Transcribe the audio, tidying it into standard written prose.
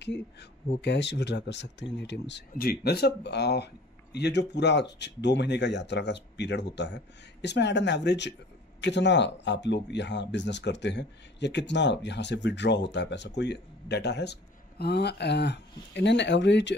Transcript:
कि वो cash withdraw कर सकते हैं ATM से। जी नज़ीर साहब, ये जो पूरा 2 महीने का यात्रा का पीरियड होता है, इसमें at an average कितना आप लोग यहाँ बिजनेस करते हैं या कितना यहाँ से विड्रॉ होता है पैसा, कोई डाटा है इसका? In an average.